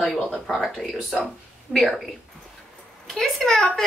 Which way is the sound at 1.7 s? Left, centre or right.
Centre.